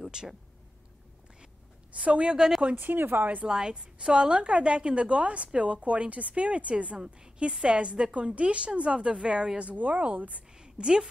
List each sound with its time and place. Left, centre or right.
0.0 s a sound: centre
1.9 s a woman's voice: right
2.3 s speech: centre
2.7 s speech: right
3.4 s a woman's voice: centre
9.6 s a woman's voice: right
10.6 s a sound: centre